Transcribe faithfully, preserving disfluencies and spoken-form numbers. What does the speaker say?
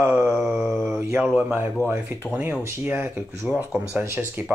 Euh, hier, l'O M avait, bon, avait fait tourner aussi, hein, quelques joueurs comme Sanchez qui est pas